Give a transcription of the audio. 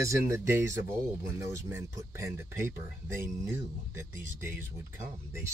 As in the days of old, when those men put pen to paper, they knew that these days would come. They